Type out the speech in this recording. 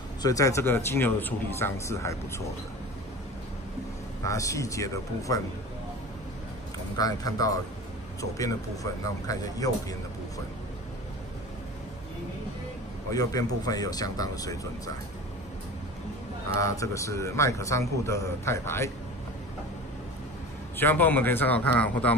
所以在这个金流的处理上是还不错的。那细节的部分，我们刚才看到左边的部分，那我们看一下右边的部分。哦，右边部分也有相当的水准在。啊，这个是麦可仓库的钛牌，喜欢朋友们可以参考看看，或到。